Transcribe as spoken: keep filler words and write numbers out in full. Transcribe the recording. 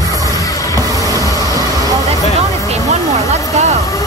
Oh, that's the bonus game. One more. Let's go.